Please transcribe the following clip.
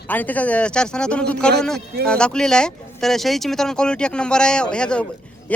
आणि त्याच्या चार सणातून दूध काढून दाखवलेलं आहे. तर शेळीची मित्रांनो क्वालिटी एक नंबर आहे. ह्या.